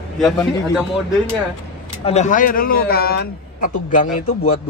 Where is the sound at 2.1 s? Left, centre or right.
Left.